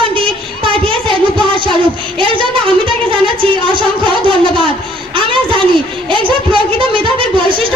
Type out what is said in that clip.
পাঠিয়েছেন উপহার স্বরূপ। এর জন্য আমি তাকে জানাচ্ছি অসংখ্য ধন্যবাদ। আমরা জানি একজন প্রকৃত মেধাবীর বৈশিষ্ট্য।